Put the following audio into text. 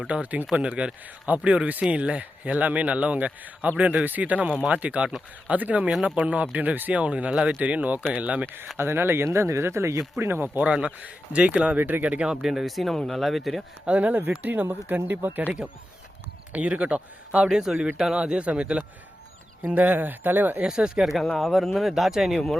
சொல்லிட்டு அவர் திங்க் பண்ணிருக்காரு. அப்படி ஒரு விஷயம் இல்லை, எல்லாமே நல்லவங்க அப்படின்ற விஷயத்த நம்ம மாற்றி காட்டணும். அதுக்கு நம்ம என்ன பண்ணணும் அப்படின்ற விஷயம் அவனுக்கு நல்லாவே தெரியும், நோக்கம் எல்லாமே. அதனால் எந்தெந்த விதத்தில் எப்படி நம்ம போராடினா ஜெயிக்கலாம், வெற்றி கிடைக்கும் அப்படின்ற விஷயம் நமக்கு நல்லாவே தெரியும். அதனால் வெற்றி நமக்கு கண்டிப்பாக கிடைக்கும், இருக்கட்டும் அப்படின்னு சொல்லி விட்டாலும் அதே சமயத்தில் இந்த தலைவன் எஸ்எஸ்கே இருக்கான்ல, அவர் வந்து தாட்சாயணி மூலம்.